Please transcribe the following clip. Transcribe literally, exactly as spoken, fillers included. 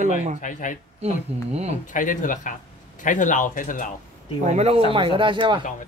ลงมา ใช้ใช้ อือหือ ใช้ได้ turn ละครับใช้ turn เราใช้ turn เรา อ๋อไม่ต้องลงใหม่ก็ได้ใช่ป่ะ ไม่ต้องไม่